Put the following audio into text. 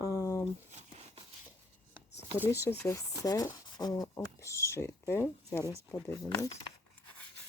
Скоріше за все, обшити. Зараз подивимось.